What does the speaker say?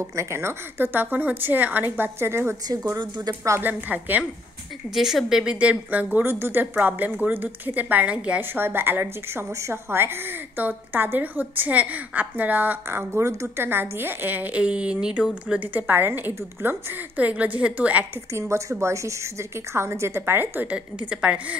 হোক না কেন, তো তখন হচ্ছে অনেক বাচ্চাদের হচ্ছে গরুর দুধে প্রবলেম থাকে। যেসব বেবিদের গরুর দুধের প্রবলেম, গরুর দুধ খেতে পারে না, গ্যাস হয় বা অ্যালার্জিক সমস্যা হয়, তো তাদের হচ্ছে আপনারা গরুর দুধটা না দিয়ে এই নিডোগুলো দিতে পারেন, এই দুধগুলো। তো এগুলো যেহেতু 1 থেকে 3 বছর বয়সী শিশুদেরকে খাওয়ানো যেতে পারে, তো এটা দিতে পারেন।